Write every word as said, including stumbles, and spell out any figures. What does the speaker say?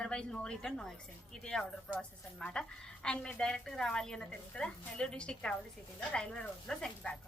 Otherwise no return, no exchange. ఇదే order process అనమాట. And మీరు డైరెక్ట్గా రావాలి అన్న తెలుసు కదా, నెల్లూరు డిస్టిక్ కావలి సిటీలో రైల్వే రోడ్లో సెంట్ బ్యాక్.